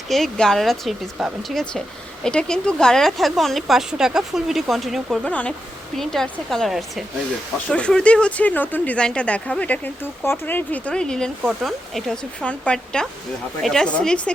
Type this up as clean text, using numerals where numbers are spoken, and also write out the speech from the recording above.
Gharara three piece পাবেন, ঠিক আছে? এটা কিন্তু গারারা থাকবে অনলি 500 টাকা। Full video continue করবেন, অনেক প্রিন্ট আছে, কালার আছে। তো শুরুতেই হচ্ছে নতুন ডিজাইনটা দেখাবো। এটা কিন্তু কটনের ভিতরে লিলেন কটন। এটা হচ্ছে ফ্রন্ট পার্টটা, এটা স্লিভসে।